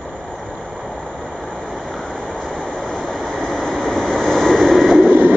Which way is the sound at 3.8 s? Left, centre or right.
Centre.